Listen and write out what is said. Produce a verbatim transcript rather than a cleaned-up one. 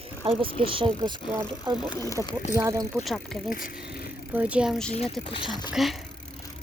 Albo z pierwszego składu, albo idę po, jadę po czapkę, więc powiedziałem, że jadę po czapkę.